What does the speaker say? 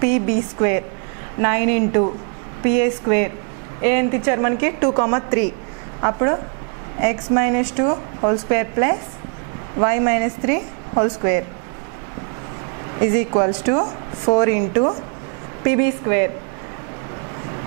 PB square 9 into PA square. A ఎంత ఇచ్చారు మనకి? 2, 3. అప్పుడు x minus 2 whole square plus y minus 3 whole square is equals to 4 into PB square.